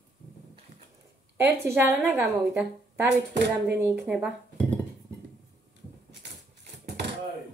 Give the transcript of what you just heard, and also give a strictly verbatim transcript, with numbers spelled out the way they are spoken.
ერთი ჟარანა გამოვიდა. დავითვლი რამდენი იქნება.